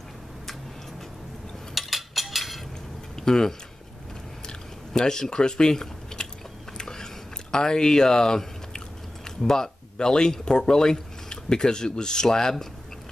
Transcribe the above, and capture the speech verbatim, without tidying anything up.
Mm. Nice and crispy. I uh, bought belly, pork belly, because it was slab.